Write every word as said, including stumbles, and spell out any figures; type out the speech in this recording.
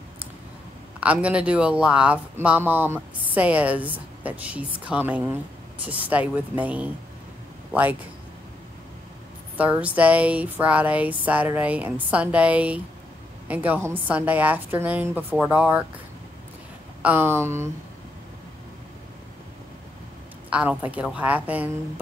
I'm gonna do a live. My mom says that she's coming to stay with me like Thursday, Friday, Saturday, and Sunday, and go home Sunday afternoon before dark. Um, I don't think it'll happen.